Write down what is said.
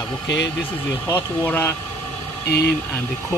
Okay, this is the hot water in and the cold.